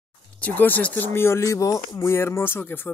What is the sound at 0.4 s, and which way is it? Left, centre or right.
Speech, left.